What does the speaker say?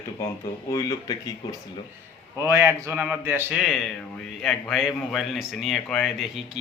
একটু কন তো, ওই লোকটা কি করছিল? ও একজন আমার দেশে ওই এক ভাই মোবাইল নিছে, নিয়ে কয় দেখি কি।